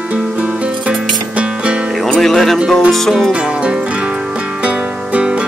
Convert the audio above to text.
They only let him go so long.